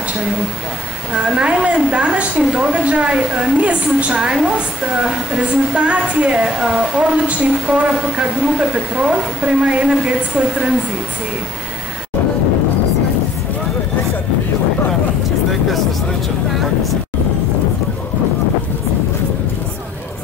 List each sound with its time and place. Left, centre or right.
1.1 s a woman's voice: right